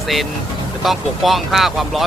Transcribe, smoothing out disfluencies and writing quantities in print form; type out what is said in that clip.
เซ็นต์จะต้องปกป้องค่าความร้อน